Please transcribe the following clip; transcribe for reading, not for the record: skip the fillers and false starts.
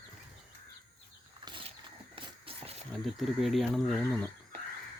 ആദ്യത്തെ ഒരു പേടിയാണെന്ന് തോന്നുന്നു.